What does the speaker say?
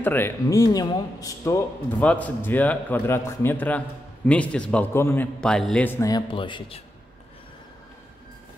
Минимум 122 квадратных метра вместе с балконами полезная площадь.